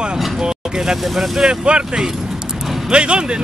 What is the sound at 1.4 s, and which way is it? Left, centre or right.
Speech, right.